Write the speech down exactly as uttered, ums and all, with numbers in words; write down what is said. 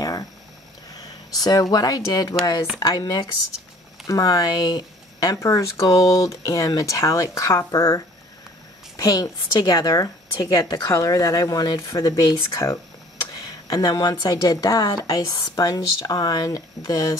There. So what I did was I mixed my Emperor's Gold and Metallic Copper paints together to get the color that I wanted for the base coat. And then once I did that, I sponged on the